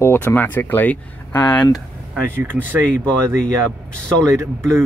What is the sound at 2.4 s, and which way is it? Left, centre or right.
Speech, right.